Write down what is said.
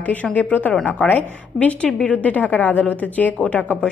একই সঙ্গে প্রতারণা করায় বৃষ্টির বিরুদ্ধে ঢাকার আদালতে চেক ও টাকা।